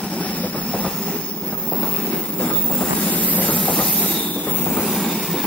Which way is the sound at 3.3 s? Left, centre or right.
Left.